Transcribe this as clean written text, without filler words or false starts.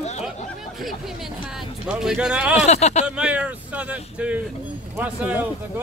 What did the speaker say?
We'll keep him in hand. But we're going to ask the Mayor of Southwark to wassail the